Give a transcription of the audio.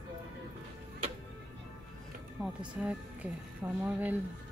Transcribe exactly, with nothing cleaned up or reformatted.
No, tú sabes qué. Vamos a ver.